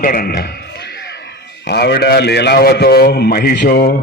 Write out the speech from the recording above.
ఉంటాడంట. ఆవిడ లీలావతో మహిషో.